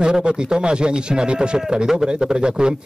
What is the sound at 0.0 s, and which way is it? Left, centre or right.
A man's voice, right.